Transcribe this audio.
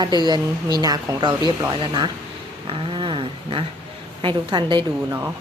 เดือนมีนาของเราเรียบร้อยแล้วนะ นะ ให้ทุกท่านได้ดูเนาะ